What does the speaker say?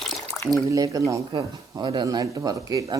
ഇനി ഇതിലേക്ക് നമുക്ക് ഓരോന്നായിട്ട് പറക്കിയിടാം.